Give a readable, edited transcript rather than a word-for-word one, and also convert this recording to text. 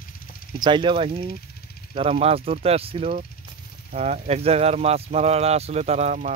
জাইলা বাহিনী যারা মাছ ধরতে আসছিল, এক জায়গার মাছ মারারা আসলে তারা।